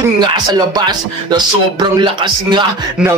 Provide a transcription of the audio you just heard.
Nga sa labas na sobrang lakas nga ng